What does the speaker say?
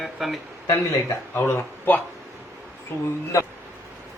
தண்ணி. தண்ணி லைட்டா, அவ்வளோதான். போ. இந்த.